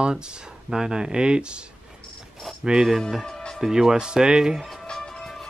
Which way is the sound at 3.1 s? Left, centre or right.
Centre.